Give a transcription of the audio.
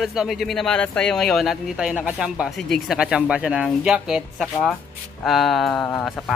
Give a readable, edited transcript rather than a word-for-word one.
No, medyo minamalas tayo ngayon at hindi tayo nakachamba. Si Jigs nakachamba siya ng jacket saka sapatos.